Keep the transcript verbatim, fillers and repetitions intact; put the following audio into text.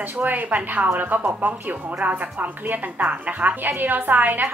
จะช่วยบรรเทาแล้วก็ปกป้องผิวของเราจากความเครียดต่างๆนะคะมีอะดีโนไซน์นะคะ